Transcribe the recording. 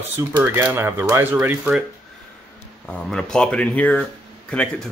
Super again, I have the riser ready for it. I'm gonna plop it in here, connect it to